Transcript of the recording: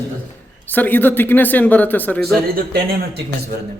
Sir, ಇದು thickness ಏನು ಬರುತ್ತೆ ಸರ್ ಇದು? ಸರ್, ಇದು 10 mm ಥಿಕ್ನೆಸ್ ಬರುತ್ತೆ.